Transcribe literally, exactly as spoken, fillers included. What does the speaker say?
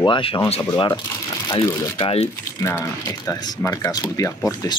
Uruguaya. Vamos a probar algo local. Una, esta es marca surtida por.